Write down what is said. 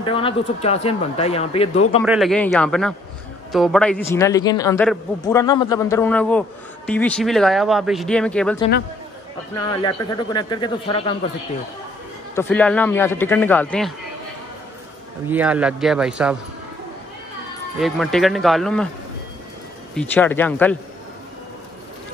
ना 250 येन बनता है यहाँ पे। ये दो कमरे लगे हैं यहाँ पे ना, तो बड़ा इजी सीन है। लेकिन अंदर पूरा ना मतलब अंदर उन्होंने वो टीवी शीवी लगाया हुआ, आप HDMI cable से ना अपना लैपटॉप शैपटॉप कनेक्ट करके तो सारा काम कर सकते हो। तो फिलहाल ना हम यहाँ से टिकट निकालते हैं। अब ये यहाँ लग गया भाई साहब, एक मिनट टिकट निकाल लूँ मैं, पीछे हट जा अंकल।